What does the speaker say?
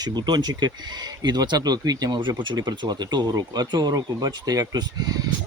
Бутончики. І 20 квітня ми вже почали працювати того року. А цього року, бачите, як хтось.